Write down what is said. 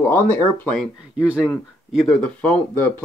On the airplane, using either the phone, the